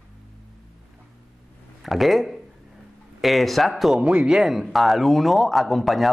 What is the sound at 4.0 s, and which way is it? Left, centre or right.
Speech, right.